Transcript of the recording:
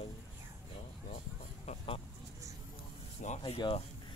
Đó, đó, đó, đó. Nó thấy chưa?